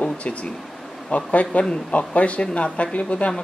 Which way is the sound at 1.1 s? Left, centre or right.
Left.